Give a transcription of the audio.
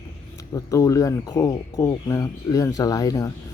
รถตู้เลื่อนโคกนะครับเลื่อนสไลด์นะครับ